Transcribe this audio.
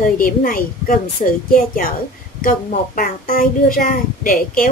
Thời điểm này cần sự che chở, cần một bàn tay đưa ra để kéo.